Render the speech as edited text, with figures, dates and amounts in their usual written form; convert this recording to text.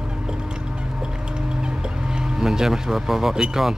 Będziemy chyba powoli kończyć.